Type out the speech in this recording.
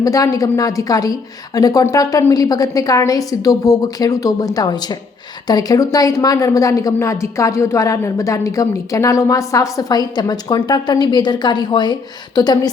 નર્મદા નિગમના અધિકારી અને કોન્ટ્રાક્ટર મિલીભગતને કારણે સીધો ભોગ ખેડૂતો બનતા હોય છે. ત્યારે ખેડૂતના હિતમાં નર્મદા નિગમના અધિકારીઓ દ્વારા નર્મદા નિગમની કેનાલોમાં સાફ સફાઈ તેમજ કોન્ટ્રાક્ટરની બેદરકારી હોય તો તેમની